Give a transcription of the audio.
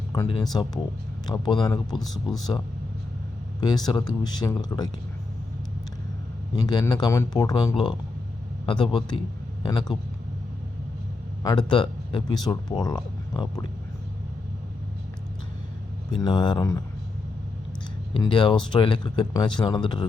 கண்டினியூஸாக போகும். அப்போ தான் எனக்கு புதுசு புதுசாக பேசுகிறதுக்கு விஷயங்கள் கிடைக்கும். நீங்கள் என்ன கமெண்ட் போடுறாங்களோ அதை பற்றி எனக்கு அடுத்த எபிசோட் போடலாம். அப்படி. பின்ன வேறு என்ன, India Australia cricket match நடந்துகிட்டு.